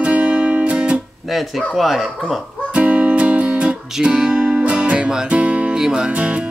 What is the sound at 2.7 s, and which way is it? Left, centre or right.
Music, right.